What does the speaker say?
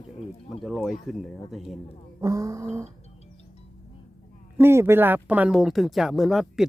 จะอืดมันจะลอยขึ้นเลยเราจะเห็นเลย อ๋อ นี่เวลาประมาณโมงถึงจะเหมือนว่าปิด